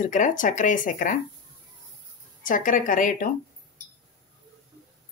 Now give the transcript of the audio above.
இருக்கிற சர்க்கரையை சேர்க்குறேன். சர்க்கரை கரையட்டும்.